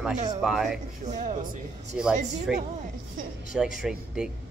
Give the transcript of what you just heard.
She's bi. No. She likes straight. She likes straight dick.